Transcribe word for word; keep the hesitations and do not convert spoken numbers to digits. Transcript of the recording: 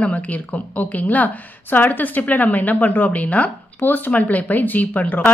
நமக்கு இருக்கும். ஓகேங்களா? ஸோ அடுத்த ஸ்டெப்பில் நம்ம என்ன பண்ணுறோம் அப்படின்னா post multiply by G பண்ணுறோம்.